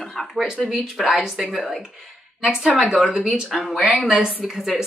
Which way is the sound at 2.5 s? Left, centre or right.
Centre.